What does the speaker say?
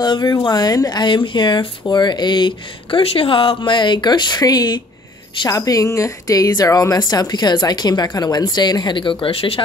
Hello everyone, I am here for a grocery haul. My grocery shopping days are all messed up because I came back on a Wednesday and I had to go grocery shopping.